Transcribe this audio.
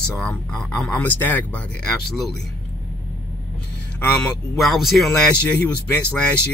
So I'm ecstatic about that, absolutely. Well, I was hearing last year, he was benched last year.